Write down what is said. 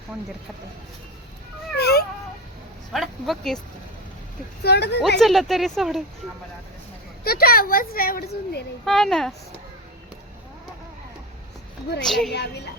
उंदीर खाते बघ कीस. सोडत. उचललं तरी सोड. तो एवढंच उंदीर आहे. हा ना. भुरायला लागली आम्हीला.